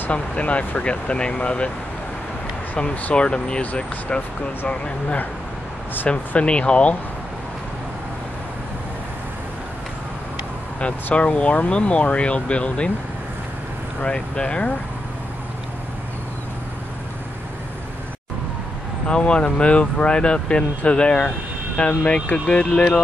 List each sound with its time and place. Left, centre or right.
0.1 s speech: left
2.8 s speech: left
11.1 s speech: left
14.0 s speech: left
19.0 s speech: centre